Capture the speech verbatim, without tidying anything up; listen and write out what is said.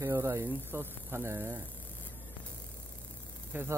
헤어라인 서스판에 회사.